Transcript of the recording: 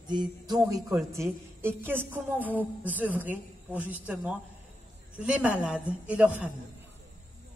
Des dons récoltés et comment vous œuvrez pour justement les malades et leurs familles?